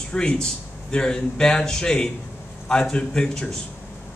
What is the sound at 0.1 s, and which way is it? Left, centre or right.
A man's voice, centre.